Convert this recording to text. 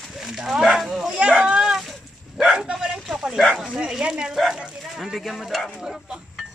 Oh, kuya, oh. Bakit ba walang chocolate? Ayan, meron pa natira. Ang bigyan mo daw.